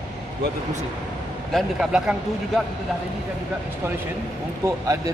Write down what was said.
200 kerusi. Dan dekat belakang tu juga kita dah readykan juga installation untuk ada.